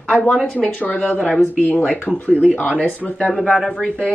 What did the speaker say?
I wanted to make sure though that I was being like completely honest with them about everything.